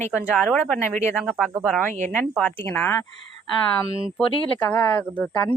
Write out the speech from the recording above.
இன்னைக்கு கொஞ்சம் அறுவடை பண்ண வீடியோ தாங்க பார்க்க போகிறோம். என்னன்னு பார்த்தீங்கன்னா, பொரியலுக்காக தண்டு.